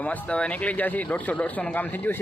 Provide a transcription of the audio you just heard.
મસ્ત હવે નીકળી ગયા છીએ. 150 150નું કામ થઈ ગયું છે.